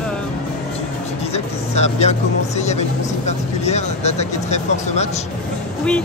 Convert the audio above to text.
Tu disais que ça a bien commencé, il y avait une consigne particulière d'attaquer très fort ce match? Oui.